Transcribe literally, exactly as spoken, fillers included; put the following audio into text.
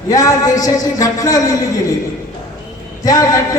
या देशाची घटना लिहिली गेली. त्या घटने.